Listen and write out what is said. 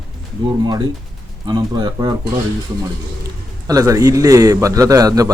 ದೂರು ಮಾಡಿ ಆನಂತರ FIR ಕೂಡ ರಿಜಿಸ್ಟರ್ ಮಾಡಿದ್ವಿ. ಅಲ್ಲ ಸರ್, ಇಲ್ಲಿ ಭದ್ರತೆ ಅಂದರೆ.